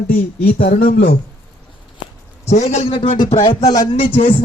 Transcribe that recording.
ఈ తరుణంలో చేయగలిగినటువంటి ప్రయత్నాలు అన్నీ చేసి.